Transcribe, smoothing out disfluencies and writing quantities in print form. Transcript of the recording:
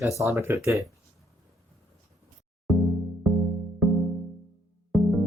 และซอสมะเขือเทศ